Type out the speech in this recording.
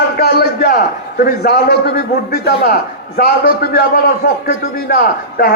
কার লাগিয়া? তুমি জানো তুমি ভোট দিতা না, জানো তুমি আমার পক্ষে তুমি না।